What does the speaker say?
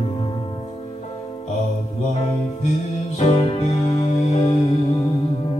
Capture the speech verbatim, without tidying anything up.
Of life is open.